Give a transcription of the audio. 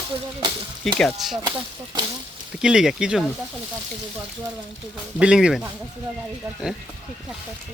কি কাজ? কি লিগা, কি জন্য? বিল্ডিং দিবেন? ঠিকঠাক করতে।